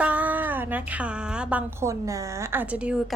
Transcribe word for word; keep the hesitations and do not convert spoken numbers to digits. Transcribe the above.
Star นะคะบางคนนะอาจจะดีลกับ